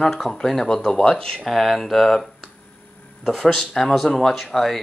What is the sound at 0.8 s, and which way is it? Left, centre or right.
Speech, centre.